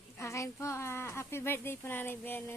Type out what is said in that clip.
Akin po, happy birthday po, Nanay Venus.